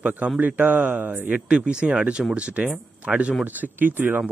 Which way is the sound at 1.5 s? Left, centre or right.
Centre.